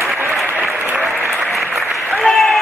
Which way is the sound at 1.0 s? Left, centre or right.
Centre.